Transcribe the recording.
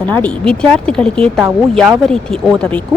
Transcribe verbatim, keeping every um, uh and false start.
ಮಾತನಾಡಿ, ವಿದ್ಯಾರ್ಥಿಗಳಿಗೆ ತಾವು ಯಾವ ರೀತಿ ಓದಬೇಕು.